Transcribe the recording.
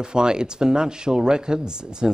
Verify its financial records since